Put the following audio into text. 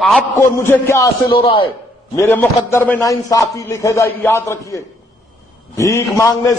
आपको और मुझे क्या हासिल हो रहा है? मेरे मुकद्दर में नाइंसाफी लिखे जाएगी, याद रखिए। भीख मांगने।